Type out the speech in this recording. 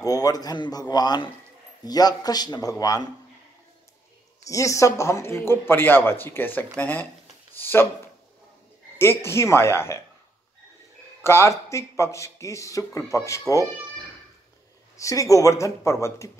गोवर्धन भगवान या कृष्ण भगवान, ये सब हम इनको पर्यायवाची कह सकते हैं। सब एक ही माया है। कार्तिक पक्ष की शुक्ल पक्ष को श्री गोवर्धन पर्वत की।